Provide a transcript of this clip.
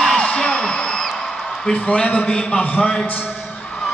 Show will forever be in my heart.